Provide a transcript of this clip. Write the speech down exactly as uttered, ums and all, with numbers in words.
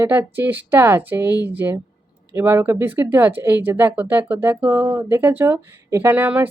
এটা চেষ্টা আছে। এই যে এবার ওকে বিস্কিট দেওয়া হচ্ছে। এই যে দেখো দেখো দেখো, দেখেছো? এখানে আমার।